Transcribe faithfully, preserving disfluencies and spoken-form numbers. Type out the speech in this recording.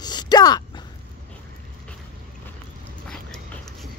Stop.